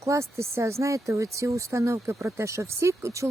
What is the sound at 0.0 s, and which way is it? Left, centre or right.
Speech, right.